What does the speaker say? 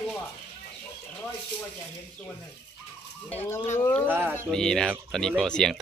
100 ตัวจะเห็นตัวหนึ่ง นี่นะครับ ตอนนี้ก็เสี่ยง